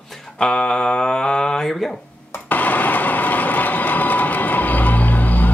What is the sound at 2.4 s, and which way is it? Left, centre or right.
Vehicle, left.